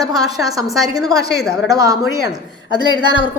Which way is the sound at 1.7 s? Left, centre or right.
Centre.